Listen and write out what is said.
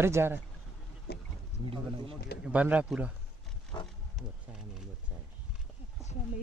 अरे जा रहा है, बन रहा है पूरा। अच्छा है।